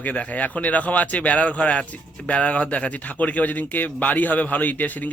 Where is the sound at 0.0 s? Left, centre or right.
Centre.